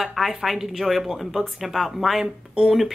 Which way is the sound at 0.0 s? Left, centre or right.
Centre.